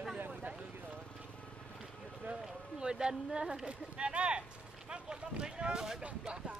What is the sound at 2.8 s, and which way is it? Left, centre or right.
Speech, centre.